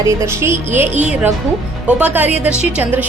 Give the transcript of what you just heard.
ಕಾರ್ಯದರ್ಶಿ ಎಇ ರಘು, ಉಪ ಕಾರ್ಯದರ್ಶಿ.